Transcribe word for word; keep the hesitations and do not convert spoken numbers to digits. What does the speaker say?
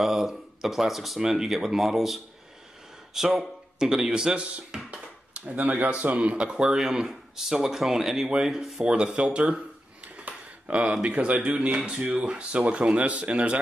Uh, the plastic cement you get with models. So I'm gonna use this. And then I got some aquarium silicone anyway for the filter, uh, because I do need to silicone this. And there's